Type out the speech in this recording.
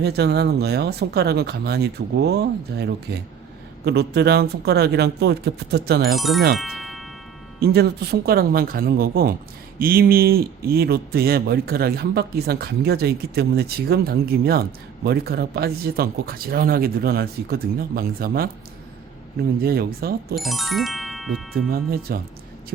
회전하는 거예요. 손가락은 가만히 두고, 자, 이렇게 그 로드랑 손가락이랑 또 이렇게 붙었잖아요. 그러면 이제는 또 손가락만 가는 거고, 이미 이 로드에 머리카락이 한 바퀴 이상 감겨져 있기 때문에 지금 당기면 머리카락 빠지지도 않고 가지런하게 늘어날 수 있거든요. 망사만. 그러면 이제 여기서 또 다시 로드만 회전.